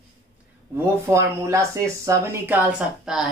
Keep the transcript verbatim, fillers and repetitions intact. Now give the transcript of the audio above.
वो फॉर्मूला से सब निकाल सकता है।